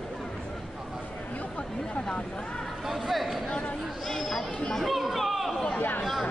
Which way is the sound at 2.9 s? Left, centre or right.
Centre.